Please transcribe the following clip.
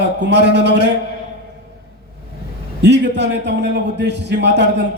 ಕುಮಾರಣ್ಣನವರೇ, ಈಗ ತಾನೇ ತಮ್ಮನ್ನೆಲ್ಲ ಉದ್ದೇಶಿಸಿ ಮಾತಾಡಿದಂತ.